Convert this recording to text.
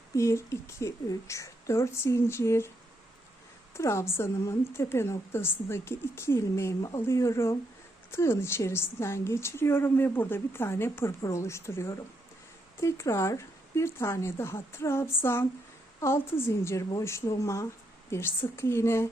1, 2, 3, 4 zincir. Trabzanımın tepe noktasındaki iki ilmeğimi alıyorum. Tığın içerisinden geçiriyorum ve burada bir tane pırpır oluşturuyorum. Tekrar bir tane daha trabzan, 6 zincir boşluğuma bir sık iğne.